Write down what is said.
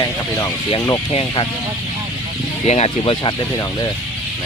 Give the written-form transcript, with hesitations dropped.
ครับพี่น้องเสียงนกแห้งครับ เสียงอาจจะบ่ชัดได้อพี่น้องเด้อ